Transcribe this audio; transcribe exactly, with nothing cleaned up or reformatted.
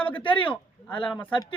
நமக்கு தெரியும். அதுல நம்ம சக்தி.